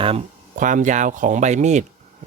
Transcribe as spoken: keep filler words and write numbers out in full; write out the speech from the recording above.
ำความยาวของใบมีด